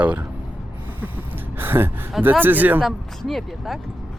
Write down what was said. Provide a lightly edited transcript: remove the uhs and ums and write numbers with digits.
A Decyzję. Tam jest, tam w niebie, tak?